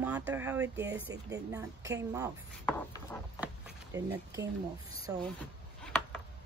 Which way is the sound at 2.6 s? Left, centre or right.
Centre.